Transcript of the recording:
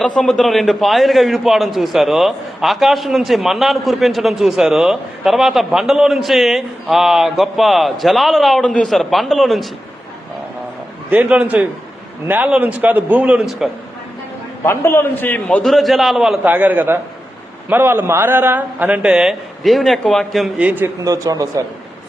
సముద్రం రెండు పాయలుగా విడిపోవడం చూశారు, ఆకాశం నుంచి మన్నాను కురిపించడం చూశారు, తర్వాత బండలో నుంచి ఆ గొప్ప జలాలు రావడం చూశారు. బండలో నుంచి, దేంట్లో నుంచి? నేలలో నుంచి కాదు, భూమిలో నుంచి కాదు, బండలో నుంచి మధుర జలాలు వాళ్ళు తాగారు కదా. మరి వాళ్ళు మారారా అని అంటే దేవుని యొక్క వాక్యం ఏం చెప్తుందో చూడండి ఒకసారి.